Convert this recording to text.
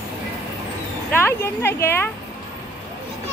Đó, Vinh rồi kìa.